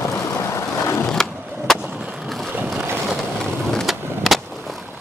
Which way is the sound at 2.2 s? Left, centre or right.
Centre.